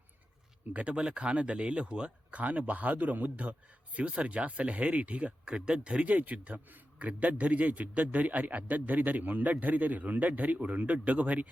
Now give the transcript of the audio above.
गतबल खान दलेल हुआ खान बहादुर मुद्ध शिवसरजा सलहेरी ढिग कृद्धरि जय जुद्ध कृद्धरि जय जुद्धरि अरि अद्धरि धरि मुंडढरि धरि रुंडढरि उडुंडडगभरी।